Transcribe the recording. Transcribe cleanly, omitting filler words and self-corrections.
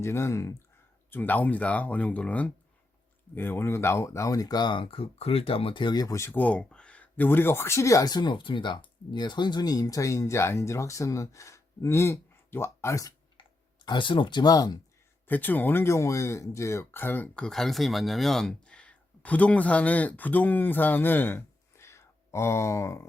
좀 나옵니다. 어느 정도는. 예, 어느 정도 나오니까 그럴 때 한번 대응해 보시고, 근데 우리가 확실히 알 수는 없습니다. 예, 선순위 임차인인지 아닌지를 확실히 알 수는 없지만, 대충 어느 경우에 이제 그 가능성이 많냐면, 부동산을